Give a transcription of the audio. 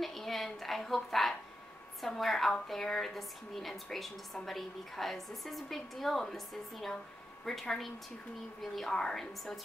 And I hope that somewhere out there this can be an inspiration to somebody, because this is a big deal and this is, you know, returning to who you really are. And so it's